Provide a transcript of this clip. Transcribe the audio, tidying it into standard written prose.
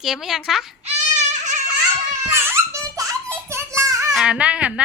เกมหรือยังคะ นั่งหันหน้า